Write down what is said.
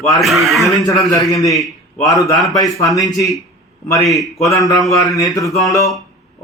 వారికి విన్నవించడం జరిగింది. వారు దానిపై స్పందించి మరి కోదండరామ్ గారి నేతృత్వంలో